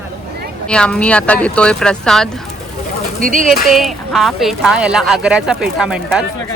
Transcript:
आणि आम्ही आता घेतोय प्रसाद. दीदी घेते हा पेठा, याला आग्र्याचा पेठा म्हणतात.